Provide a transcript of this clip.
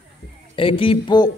Equipo.